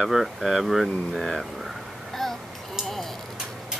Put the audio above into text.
Never, ever, never. Okay.